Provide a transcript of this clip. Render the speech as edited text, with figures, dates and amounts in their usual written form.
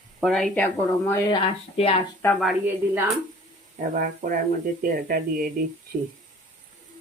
কড়াইটা গরম হয়ে আসছে, আঁচটা বাড়িয়ে দিলাম। এবার কড়াইয়ের মধ্যে তেলটা দিয়ে দিচ্ছি।